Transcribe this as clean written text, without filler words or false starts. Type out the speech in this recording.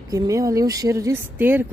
Porque, meu, ali um cheiro de esterco.